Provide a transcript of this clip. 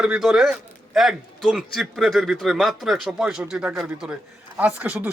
ভিতরে একদম চিপ রেটের ভিতরে মাত্র 165 টাকার ভিতরে আজকে শুধু।